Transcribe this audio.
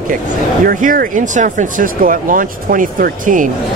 You're here in San Francisco at Launch 2013.